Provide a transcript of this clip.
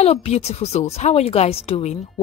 Hello beautiful souls, how are you guys doing?